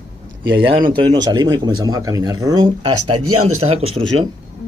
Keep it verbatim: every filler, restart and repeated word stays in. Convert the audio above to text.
Y allá entonces nos salimos y comenzamos a caminar hasta allá donde está esa construcción.